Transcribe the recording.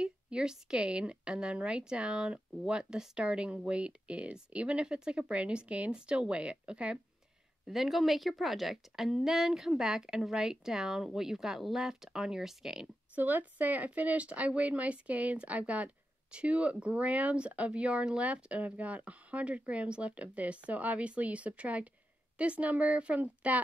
Your skein and then write down what the starting weight is. Even if it's like a brand new skein, still weigh it, okay? Then go make your project and then come back and write down what you've got left on your skein. So let's say I finished, I weighed my skeins, I've got 2 grams of yarn left and I've got 100 grams left of this. So obviously you subtract this number from that.